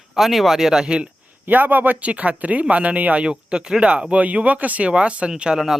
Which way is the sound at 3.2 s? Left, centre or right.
Centre.